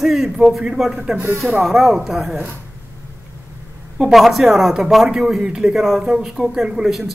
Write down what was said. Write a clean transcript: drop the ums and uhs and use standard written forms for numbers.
से वो feed water temperature आ रहा होता है, वो बाहर से आ रहा था, बाहर की वो हीट लेकर आ रहा था, उसको कैलकुलेशन।